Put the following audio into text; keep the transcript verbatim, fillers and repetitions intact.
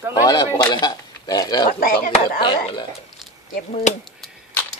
พอแล้วพอแล้วแตกแล้วสองทีแตกหมดแล้ว เจ็บมือ